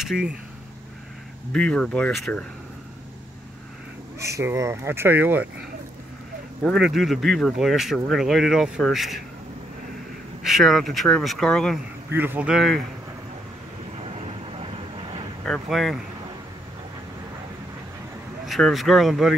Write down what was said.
Beaver Blaster. So I tell you what, we're gonna do the Beaver Blaster. We're gonna light it off first. Shout out to Travis Garland. Beautiful day. Airplane. Travis Garland, buddy.